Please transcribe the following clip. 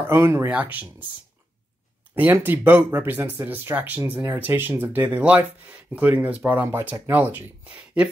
Own reactions. The empty boat represents the distractions and irritations of daily life, including those brought on by technology. If